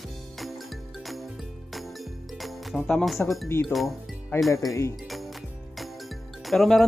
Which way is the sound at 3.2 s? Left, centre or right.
Left.